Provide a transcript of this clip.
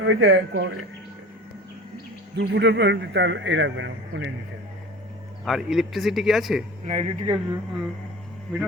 ওই যে 2 ফুটের পর তার এ লাগবে না, ফোনের নিচে। আর ইলেকট্রিসিটি কি আছে? না, ইলেকট্রিক্যাল মিটার।